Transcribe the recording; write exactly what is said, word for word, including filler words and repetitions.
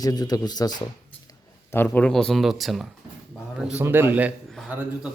জুতো খুঁজতেছো, তারপরে পছন্দ হচ্ছে না। পছন্দের লে- বাহারের জুতা।